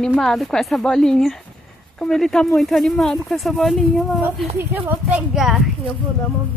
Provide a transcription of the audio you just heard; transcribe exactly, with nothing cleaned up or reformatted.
Animado com essa bolinha. Como ele tá muito animado com essa bolinha lá. Vou fingir que eu vou pegar e eu vou dar uma.